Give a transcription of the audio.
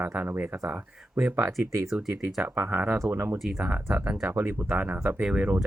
dānaveghasā, vepacitti sucitti ca pahārādo namucī saha. Satañca baliputtānaṃ sabbe